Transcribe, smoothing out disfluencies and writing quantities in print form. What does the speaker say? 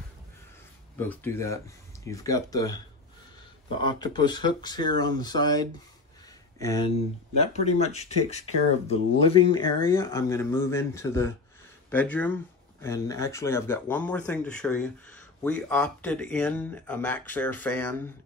Both do that. You've got the octopus hooks here on the side, and that pretty much takes care of the living area. I'm going to move into the bedroom, and actually I've got one more thing to show you. We opted in a Maxxair fan.